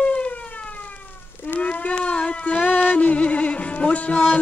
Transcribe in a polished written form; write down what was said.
ارجع تاني مش على.